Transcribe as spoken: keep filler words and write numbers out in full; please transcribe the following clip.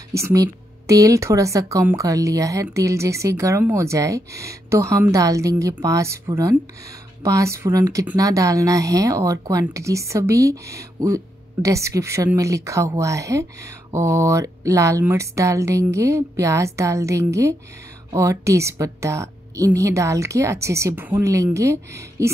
इसमें तेल थोड़ा सा कम कर लिया है। तेल जैसे गर्म हो जाए तो हम डाल देंगे पाँच फोरन। पाँच फोरन कितना डालना है और क्वांटिटी सभी डिस्क्रिप्शन में लिखा हुआ है। और लाल मिर्च डाल देंगे, प्याज डाल देंगे और तेज़पत्ता, इन्हें डाल के अच्छे से भून लेंगे। इस।